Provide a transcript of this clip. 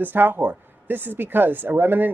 Is tahor. This is because a remnant